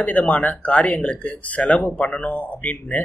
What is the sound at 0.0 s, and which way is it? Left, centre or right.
Speech, left.